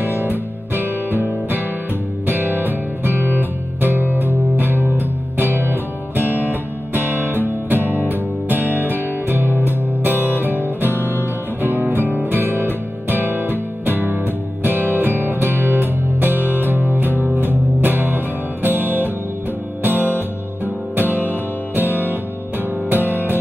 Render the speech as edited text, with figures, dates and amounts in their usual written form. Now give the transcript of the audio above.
(no speech)